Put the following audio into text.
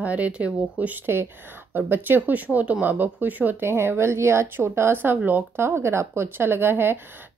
रहे थे, वो खुश थे और बच्चे खुश हों तो माँ बाप खुश होते हैं। वेल, ये आज छोटा सा व्लॉग था। अगर आपको अच्छा लगा है।